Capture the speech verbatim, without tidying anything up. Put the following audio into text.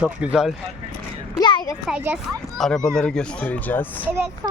Çok güzel Bir yer göstereceğiz. Arabaları göstereceğiz. Evet.